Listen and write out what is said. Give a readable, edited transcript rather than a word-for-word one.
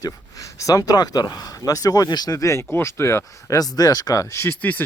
Сам трактор на сьогоднішній день коштує СДшка.